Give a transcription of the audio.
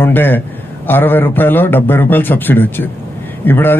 ఉంటే 60 రూపాయలు 70 రూపాయలు సబ్సిడీ వచ్చేది. ఇప్పుడు.